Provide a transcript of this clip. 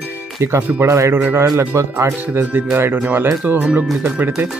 ये काफ़ी बड़ा राइड होने वाला है, लगभग 8 से 10 दिन का राइड होने वाला है। तो हम लोग निकल पड़े थे।